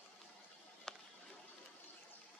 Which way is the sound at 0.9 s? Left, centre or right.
Centre.